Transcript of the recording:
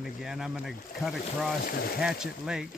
Again, I'm going to cut across at Hatchet Lake.